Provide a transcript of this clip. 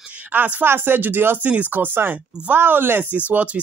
As far as Judy Austin is concerned, violence is what we